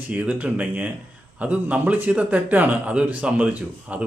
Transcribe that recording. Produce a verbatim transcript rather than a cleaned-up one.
ചെയ്തിട്ടുണ്ടെങ്കിൽ അത് നമ്മൾ ചെയ്ത തെറ്റാണ്, അതൊരു സമ്മതിച്ചു. അത്.